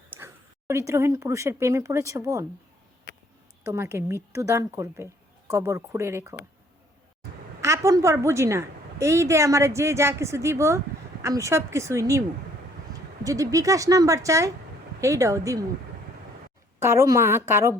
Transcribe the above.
চরিত্রহীন পুরুষের প্রেমে পড়েছ বোন, তোমাকে মৃত্যুদান করবে, কবর খুঁড়ে রেখো। আপন পর বুঝি না, এই ঈদে আমারে যে যা কিছু দিব আমি সব কিছুই নিমু। যদি বিকাশ নাম্বার চাই সেইটাও দিমু। কারো মা কারো।